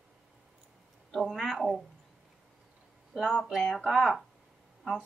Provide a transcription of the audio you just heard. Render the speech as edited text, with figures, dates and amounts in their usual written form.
ตรงหน้าอก ลอกแล้วก็ เอา